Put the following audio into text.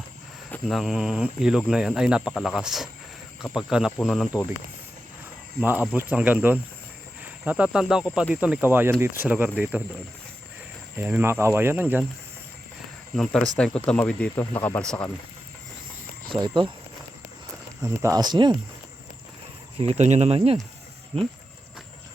Ng ilog na yan ay napakalakas kapag ka napuno ng tubig. Maabot hanggang doon. Natatandaan ko pa dito may kawayan dito sa lugar dito doon. Ayan, may mga kawayan nandyan. Nung first time ko tumawid dito, nakabalsa kami. So ito, ang taas niyan. Kita nyo naman yan.